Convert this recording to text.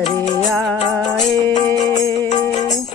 आए।